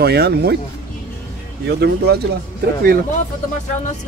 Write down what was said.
Sonhando muito. E eu durmo do lado de lá, tranquilo. Bom, faltou mostrar o nosso.